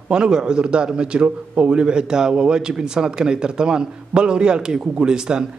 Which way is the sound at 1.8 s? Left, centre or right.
Right.